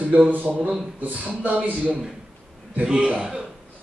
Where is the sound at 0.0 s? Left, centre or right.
Right.